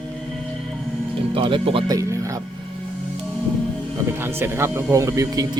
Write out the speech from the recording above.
เชื่อมต่อได้ปกตินะครับ มาเป็นอันเสร็จนะครับลำโพง W King.